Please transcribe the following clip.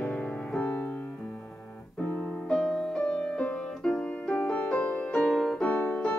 (no speech)